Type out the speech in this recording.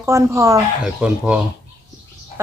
ก่อนพ่อ ตายก่อนพ่อ